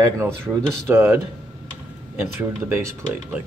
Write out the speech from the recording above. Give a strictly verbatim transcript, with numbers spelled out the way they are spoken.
Diagonal through the stud and through the base plate like